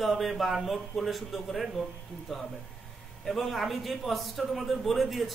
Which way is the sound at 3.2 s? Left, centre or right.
Centre.